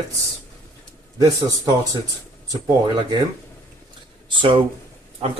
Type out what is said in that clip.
This has started to boil again, so I'm